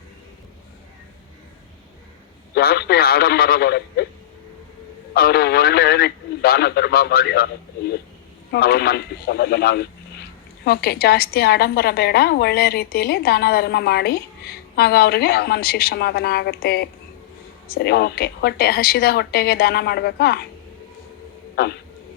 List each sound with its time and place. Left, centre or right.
2.6 s a woman's voice: left
5.1 s a woman's voice: left
21.5 s speech: left